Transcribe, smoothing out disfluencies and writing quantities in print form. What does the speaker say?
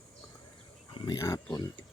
May apon.